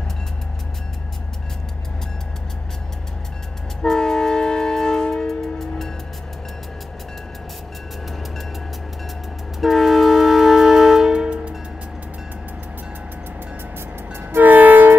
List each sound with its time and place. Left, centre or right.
3.8 s train: centre
9.6 s music: centre
14.3 s train: right